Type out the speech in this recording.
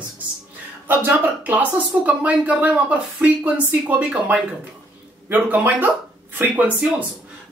अब जहां पर क्लासेस को कंबाइन कर रहे हैं वहां पर फ्रीक्वेंसी को भी कंबाइन करना। We have to combine the frequency also.